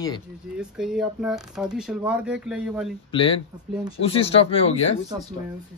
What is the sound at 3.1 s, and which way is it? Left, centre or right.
Speech, centre.